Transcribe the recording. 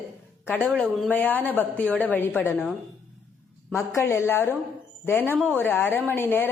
கடவுளை உண்மையான பக்தியோட வழிபடணும். மக்கள் எல்லாரும் தினமும் ஒரு அரை மணி நேரம்.